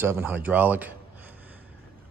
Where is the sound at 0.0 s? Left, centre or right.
Centre.